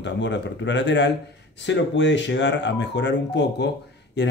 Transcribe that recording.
Tambor de apertura lateral, se lo puede llegar a mejorar un poco y en